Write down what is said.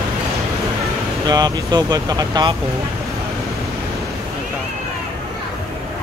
Yakisoba at saka taco.